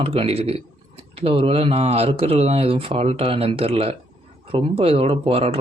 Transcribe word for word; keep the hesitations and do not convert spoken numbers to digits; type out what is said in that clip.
இருக்க வேண்டியிருக்கு. இல்லை ஒரு வேளை நான் அறுக்கிறது தான் எதுவும் ஃபால்ட்டாக என்னன்னு தெரில. ரொம்ப இதோட போராடுற.